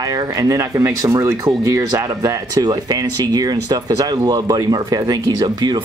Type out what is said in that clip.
And then I can make some really cool gears out of that too, like fantasy gear and stuff, because I love Buddy Murphy. I think he's a beautiful